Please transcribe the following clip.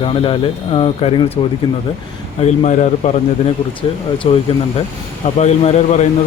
ലാൽ കാര്യങ്ങൾ ചോദിക്കുന്നത്. അഖിൽമാരാർ പറഞ്ഞതിനെക്കുറിച്ച് ചോദിക്കുന്നുണ്ട്. അപ്പോൾ അഖിൽമാരാർ പറയുന്നത്